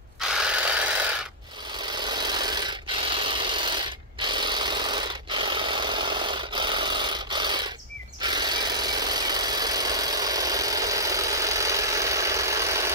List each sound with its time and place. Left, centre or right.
0.4 s jackhammer: centre
2.0 s rub: centre
8.2 s engine: centre